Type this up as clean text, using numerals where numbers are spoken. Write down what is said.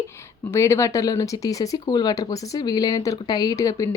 వేడి వాటర్లో నుంచి తీసేసి కూల్ వాటర్ పోసేసి వీలైనంత వరకు టైట్గా పిండి.